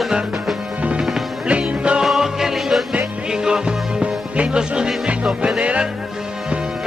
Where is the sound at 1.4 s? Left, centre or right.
Centre.